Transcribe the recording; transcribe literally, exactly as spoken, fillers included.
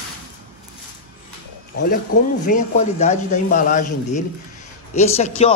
Olha como vem a qualidade da embalagem dele. Esse aqui, ó.